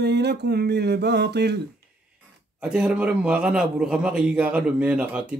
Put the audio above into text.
بينكم بالباطل. A ti hadamarenmu, a xa na buru xa maxa yiga xa do me naxa ti